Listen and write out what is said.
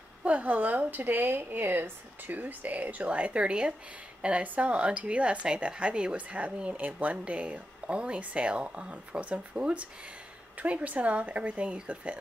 Well, hello. Today is Tuesday, July 30th, and I saw on TV last night that HyVee was having a one-day only sale on frozen foods. 20% off everything you could fit